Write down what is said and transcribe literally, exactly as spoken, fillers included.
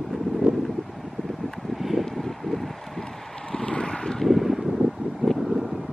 (no speech)